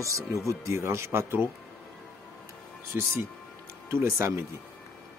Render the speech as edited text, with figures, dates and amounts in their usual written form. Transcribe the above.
Ne vous dérange pas trop. Ceci, tous les samedis.